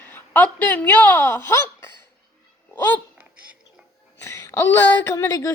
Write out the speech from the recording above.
Atlıyorum ya hak. Hop. Allah, kamera.